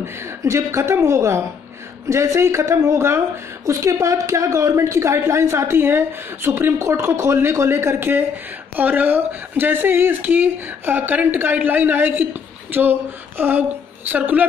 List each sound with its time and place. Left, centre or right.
0.0 s a woman's voice: right
3.6 s a woman's voice: right
5.8 s speech: right
7.1 s a woman's voice: right
8.7 s speech: right